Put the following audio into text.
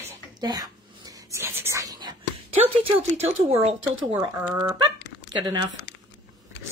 Now, see, it's exciting now. Tilty, tilty, tilt-a-whirl, tilt-a-whirl. Good enough.